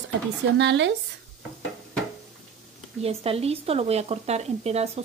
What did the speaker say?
Adicionales. Ya está listo, lo voy a cortar en pedazos.